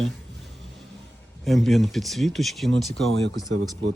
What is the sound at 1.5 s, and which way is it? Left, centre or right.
Speech, centre.